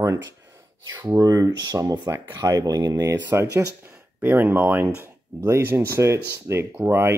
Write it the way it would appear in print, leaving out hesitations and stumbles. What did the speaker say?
Through some of that cabling in there. So just bear in mind, these inserts, they're great.